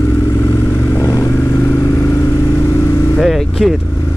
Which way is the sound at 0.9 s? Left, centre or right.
Left.